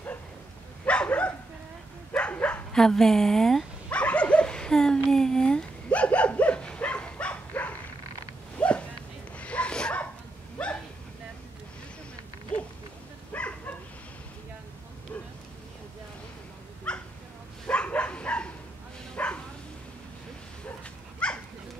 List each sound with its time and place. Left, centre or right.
0.8 s dog: centre
2.1 s bow-wow: centre
2.7 s speech: centre
3.9 s dog: centre
8.5 s a sound: centre
9.4 s zipper: centre
12.5 s a sound: centre
13.3 s bow-wow: left
16.9 s dog: centre
19.1 s bow-wow: centre
21.2 s bird: centre